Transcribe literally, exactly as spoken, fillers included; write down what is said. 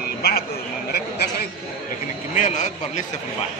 بعض المراكب دخلت، لكن الكمية الأكبر لسه في البحر.